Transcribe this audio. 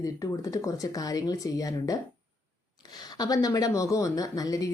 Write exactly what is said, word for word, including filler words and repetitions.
ഇതിട്ട് കൊടുത്തിട്ട് കുറച്ച് കാര്യങ്ങൾ ചെയ്യാനുണ്ട്. അപ്പം നമ്മുടെ മുഖം ഒന്ന് നല്ല രീതിയിൽ.